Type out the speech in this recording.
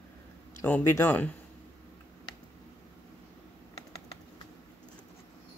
And we'll be done.